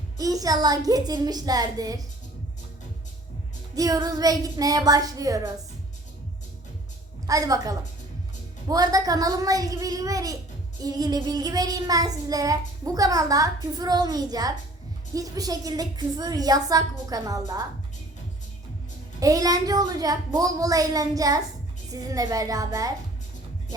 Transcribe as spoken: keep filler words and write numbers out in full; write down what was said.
İnşallah getirmişlerdir. Diyoruz ve gitmeye başlıyoruz. Hadi bakalım. Bu arada kanalımla ilgili bilgi veri, ilgili bilgi vereyim ben sizlere. Bu kanalda küfür olmayacak. Hiçbir şekilde küfür yasak bu kanalda. Eğlence olacak. Bol bol eğleneceğiz sizinle beraber.